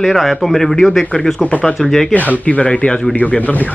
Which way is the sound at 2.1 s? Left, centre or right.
Left.